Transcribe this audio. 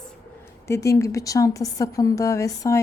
Dediğim gibi çanta sapında vesaire.